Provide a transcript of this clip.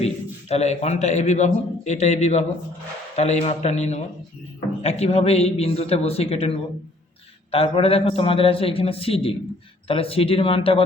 তাহলে কোনটা এবি বাহু? এটা এবি বাহু, তাহলে এই মাপটা নিয়ে নেবো। একইভাবে এই বিন্দুতে বসিয়ে কেটে নেবো। তারপরে দেখো তোমাদের আছে এখানে সিডি, তাহলে সিডির মানটা কত?